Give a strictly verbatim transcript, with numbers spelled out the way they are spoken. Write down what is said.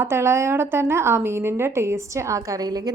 ആ തിളയോടെ തന്നെ ആ മീനിന്റെ ടേസ്റ്റ് ആ കറിയിലേക്ക്.